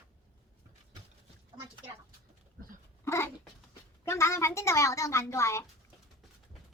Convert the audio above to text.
엄마 집게라서. 그럼 나는 반띵도 왜 어두운 거 안 좋아해?